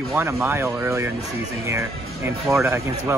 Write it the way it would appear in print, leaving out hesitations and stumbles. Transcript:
He won a mile earlier in the season here in Florida against Will.